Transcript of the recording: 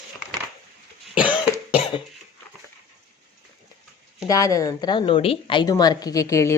ಇದಾದ ನಂತರ ನೋಡಿ, 5 ಮಾರ್ಕಿಗೆ ಕೇಳಿ.